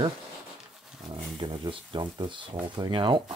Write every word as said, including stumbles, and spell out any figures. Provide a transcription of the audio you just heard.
I'm gonna just dump this whole thing out.